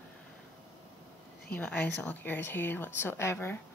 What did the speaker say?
See, my eyes don't look irritated whatsoever.